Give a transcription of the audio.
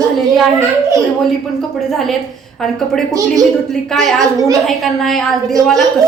झालेली आहे, थोडी ओली पण कपडे झालेत. आणि कपडे कुठली मी धुतली काय, आज ऊन आहे का नाही, आज देवाला.